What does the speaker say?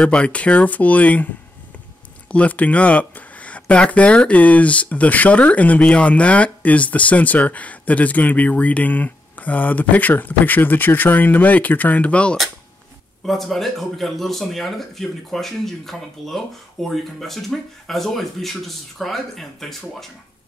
By carefully lifting up, back there is the shutter, and then beyond that is the sensor that is going to be reading the picture that you're trying to make, you're trying to develop. Well, that's about it. Hope you got a little something out of it. If you have any questions, you can comment below or you can message me. As always, be sure to subscribe, and thanks for watching.